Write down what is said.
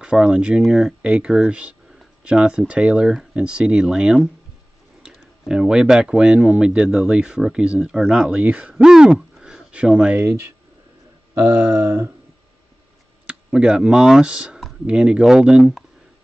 McFarland Jr., Akers, Jonathan Taylor, and CeeDee Lamb. And way back when we did the Leaf rookies, or not Leaf, woo, show my age. We got Moss, Gandy Golden,